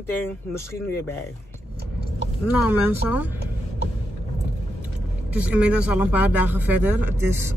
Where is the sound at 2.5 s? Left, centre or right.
Centre.